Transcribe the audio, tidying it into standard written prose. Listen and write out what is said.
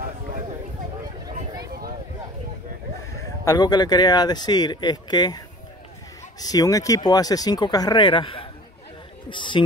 Algo que le quería decir es que si un equipo hace 5 carreras sin